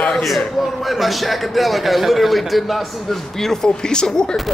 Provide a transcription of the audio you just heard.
Out here. I was so blown away by Shackadelic. I literally did not see this beautiful piece of work.